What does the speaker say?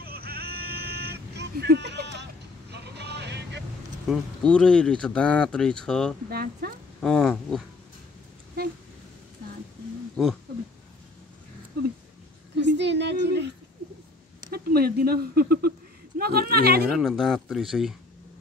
पुरै रहेछ, दाँत रहेछ। दाँत छ? अँ, ऊ। ऊ। कस्तो एनर्जी। म हेर्दिनँ। नगर्न। हेर न, दाँत रहेछ।